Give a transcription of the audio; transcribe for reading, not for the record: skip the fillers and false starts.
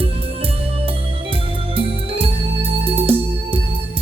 (no speech)